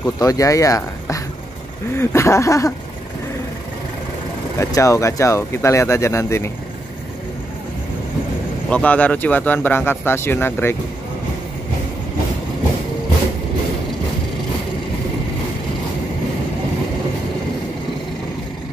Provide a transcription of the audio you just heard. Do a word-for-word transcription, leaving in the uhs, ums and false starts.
Kutojaya. Kacau, kacau. Kita lihat aja nanti nih. Lokal Garut Cibatuan berangkat stasiun Nagreg.